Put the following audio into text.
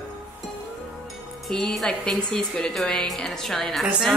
He like thinks he's good at doing an Australian accent.